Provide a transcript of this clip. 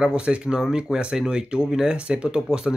Pra vocês que não me conhecem aí no YouTube, né? Sempre eu tô postando